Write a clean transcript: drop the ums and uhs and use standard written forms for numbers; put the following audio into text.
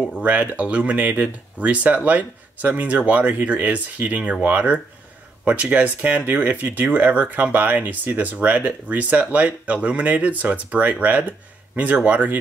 Red illuminated reset light. So that means your water heater is heating your water. What you guys can do if you do ever come by and you see this red reset light illuminated, so it's bright red, it means your water heater